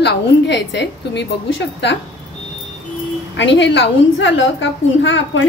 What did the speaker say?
लावून घ्यायचंय, तुम्ही बघू शकता. आणि हे लावून झालं का पुन्हा आपण